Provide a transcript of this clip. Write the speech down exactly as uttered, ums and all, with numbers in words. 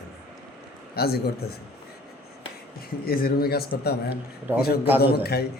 কাজই করতেছে। এসি রুমে কাজ করতাম, এখন এটা অনেক কাজে কৃষক ধমক দেয়। খাই।